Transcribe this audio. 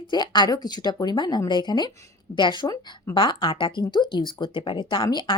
আরও কিছুটা পরিমাণ আমরা এখানে বেসন বা আটা কিন্তু ইউজ করতে পারি। তা আমি।